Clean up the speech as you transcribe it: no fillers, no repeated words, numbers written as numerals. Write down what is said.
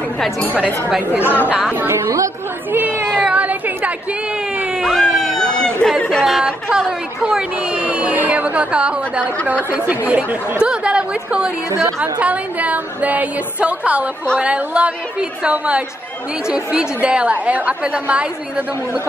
Sentadinho, parece que vai ter jantar. And look who's here! Olha quem tá aqui! Essa é a Colory Corny! Eu vou colocar a arroba dela aqui pra vocês seguirem. Tudo dela é muito colorido. I'm telling them that you're so colorful and I love your feed so much. Gente, o feed dela é a coisa mais linda do mundo.